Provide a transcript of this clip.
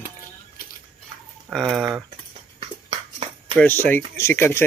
First, second.